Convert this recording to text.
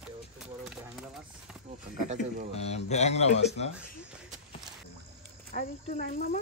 বড় ব্যাংরা মাছ। ও কাটা যাবে। হ্যাঁ, ব্যাংরা মাছ না? আর একটু নাই মামা।